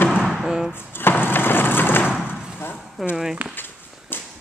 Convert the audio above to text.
Of. Huh? Anyway.